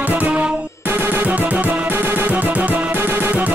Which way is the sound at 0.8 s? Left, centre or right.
Right.